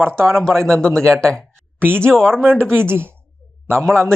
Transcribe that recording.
വർത്തമാനം പറയുന്നത് എന്തെന്ന് കേട്ടെ. PG ഓർമ്മയുണ്ട് PG, നമ്മൾ അന്ന്.